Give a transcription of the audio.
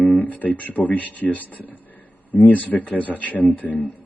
W tej przypowieści jest niezwykle zacięty.